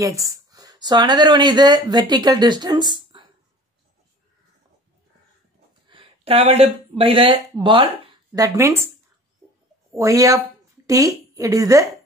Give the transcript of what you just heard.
X. So another one is the vertical distance traveled by the ball, that means y of t, it is the